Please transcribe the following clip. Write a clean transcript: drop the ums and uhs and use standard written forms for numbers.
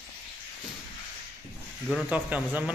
Gruntovkamiz ham.